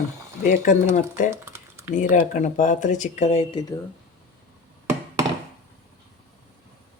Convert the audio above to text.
ಬೇಕಂದ್ರೆ ಮತ್ತೆ ನೀರು ಹಾಕೋಣ. ಪಾತ್ರೆ ಚಿಕ್ಕದಾಯ್ತಿದು.